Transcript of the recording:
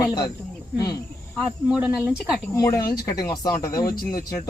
పడుతుంది. మూడో నెల నుంచి కటింగ్. మూడో నెల నుంచి కటింగ్ వస్తా ఉంటది. వచ్చింది వచ్చినట్టు.